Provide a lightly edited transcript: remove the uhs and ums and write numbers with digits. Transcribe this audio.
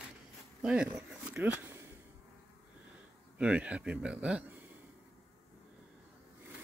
They look good. Very happy about that.